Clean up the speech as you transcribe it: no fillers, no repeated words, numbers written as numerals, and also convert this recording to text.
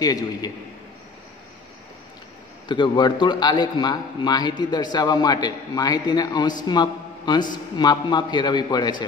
તે જોઈએ. તો કે વર્તુળ આલેખમાં માહિતી દર્શાવવા માટે માહિતીને અંશ માપમાં ફેરવવી પડે છે.